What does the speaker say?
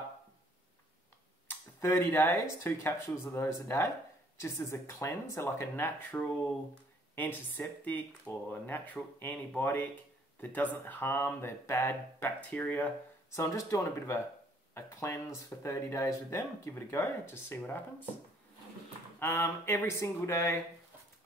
30 days, 2 capsules of those a day, just as a cleanse, so like a natural antiseptic or a natural antibiotic that doesn't harm the bad bacteria. So I'm just doing a bit of a cleanse for 30 days with them. Give it a go, just see what happens. Every single day,